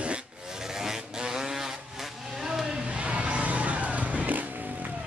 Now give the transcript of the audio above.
Ellen.